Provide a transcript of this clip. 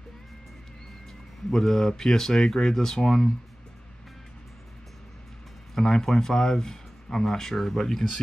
Would a PSA grade this one a 9.5? I'm not sure, but you can see